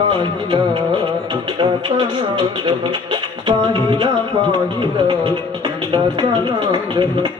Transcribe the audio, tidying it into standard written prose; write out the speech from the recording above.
पाहिला नंदाचा नंदन, पाहिला पाहिला नंदाचा नंदन.